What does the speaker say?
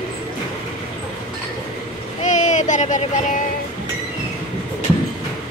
Hey, better, better, better.